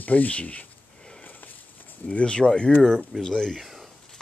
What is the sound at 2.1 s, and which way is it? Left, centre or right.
Speech, left.